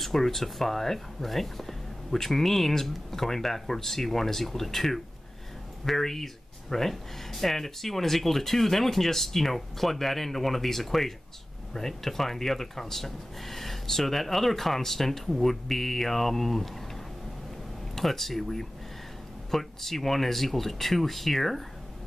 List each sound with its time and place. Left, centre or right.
0.0 s speech: centre
17.9 s speech: centre